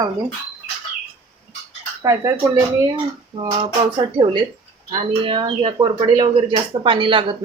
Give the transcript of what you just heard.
लावले. काय काय कुंडे मी पावसात ठेवलेत आणि ह्या कोरपडीला वगैरे जास्त पाणी लागत नाही.